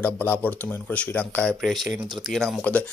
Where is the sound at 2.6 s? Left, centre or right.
Centre.